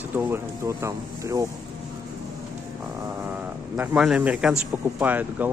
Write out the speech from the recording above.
Долларов до там 3. Нормальные американцы покупают.